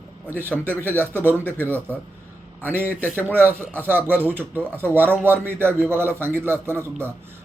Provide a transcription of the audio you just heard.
म्हणजे क्षमतेपेक्षा जास्त भरून ते फिरत असतात आणि त्याच्यामुळे असा अपघात होऊ शकतो, असं वारंवार मी त्या विभागाला सांगितलं असतानासुद्धा.